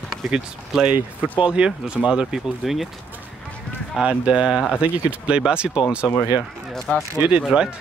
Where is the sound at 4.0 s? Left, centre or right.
Right.